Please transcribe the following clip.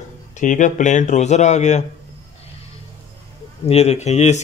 ठीक है, plane trouser आ गया। ये देखें, ये।